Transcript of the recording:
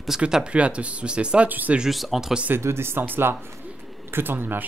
Parce que tu n'as plus à te soucier ça, tu sais juste entre ces deux distances-là que ton image.